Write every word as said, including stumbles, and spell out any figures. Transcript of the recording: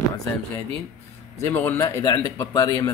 أعزائي المشاهدين، زي ما قلنا إذا عندك بطارية.